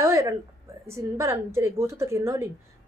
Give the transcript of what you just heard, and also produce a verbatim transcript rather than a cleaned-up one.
Yoo jedhan isin baran jedhe gootota keenya waliin.